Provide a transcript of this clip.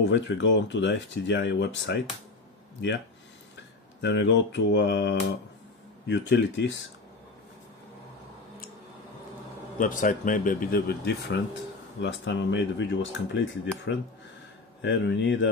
It, we go onto the FTDI website. Yeah, then we go to utilities. Website may be a bit different. Last time I made the video was completely different. And we need